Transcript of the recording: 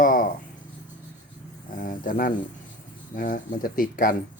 จะนั่น นะฮะมันจะติดกัน